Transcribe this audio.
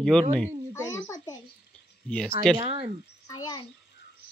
Your name? Ayan Patel. Yes, tell. Ayan. Ayan.